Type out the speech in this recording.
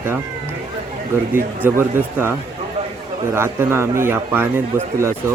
गर्दी जबरदस्त हा. तर आता ना आम्ही या पाळण्यात बसलेलो असो.